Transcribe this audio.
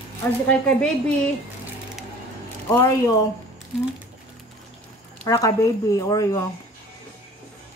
Ay, kay baby Oreo. Para kay baby Oreo.